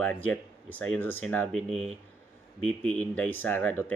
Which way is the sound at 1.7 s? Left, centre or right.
Right.